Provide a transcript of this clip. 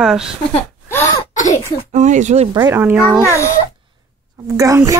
Gosh. Oh, it's really bright on y'all. Gunk.